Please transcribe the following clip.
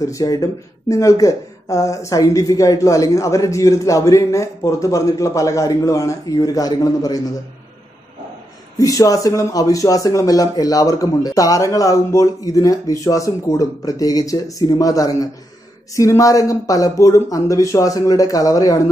തീർച്ചയായിട്ടും നിങ്ങൾക്ക് സയന്റിഫിക് ആയിട്ടുള്ള അല്ലെങ്കിൽ അവരുടെ ജീവിതത്തിൽ അവർ തന്നെ പുറത്ത് പറഞ്ഞിട്ടുള്ള പല കാര്യങ്ങളുമാണ് ഈ ഒരു കാര്യങ്ങളെന്ന് പറയുന്നത്. വിശ്വാസങ്ങളും അവിശ്വാസങ്ങളും എല്ലാം എല്ലാവർക്കുമുണ്ട്. താരങ്ങളാകുമ്പോൾ ഇതിന് വിശ്വാസം കൂടും, പ്രത്യേകിച്ച് സിനിമാ താരങ്ങൾ. സിനിമാ രംഗം പലപ്പോഴും അന്ധവിശ്വാസങ്ങളുടെ കലവറയാണെന്ന്.